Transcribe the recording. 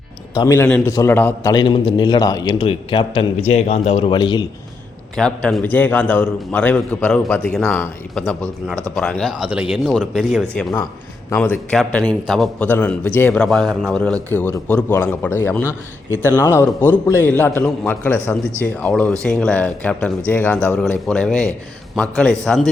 தமிழன் என்று சொல்லடா, தலை நிமிர்ந்து நில்லடா என்று கேப்டன் விஜயகாந்த் அவர் வழியில் கேப்டன் விஜயகாந்த் அவர் மறைவுக்கு பிறகு பார்த்திங்கன்னா இப்போ தான் பொதுக்குழு நடத்த போகிறாங்க. அதில் என்ன ஒரு பெரிய விஷயம்னா, நமது கேப்டனின் தவ புதல்வன் விஜய பிரபாகரன் அவர்களுக்கு ஒரு பொறுப்பு வழங்கப்படும். ஏன்னா இத்தனை நாள் அவர் பொறுப்பில் இல்லாட்டலும் மக்களை சந்தித்து அவ்வளோ விஷயங்களை கேப்டன் விஜயகாந்த் அவர்களைப் போலவே மக்களை சந்தித்து.